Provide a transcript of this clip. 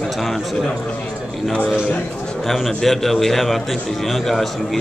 Time. So, you know, having the depth that we have, I think these young guys can get.